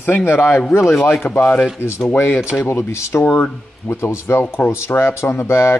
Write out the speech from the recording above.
The thing that I really like about it is the way it's able to be stored with those Velcro straps on the back.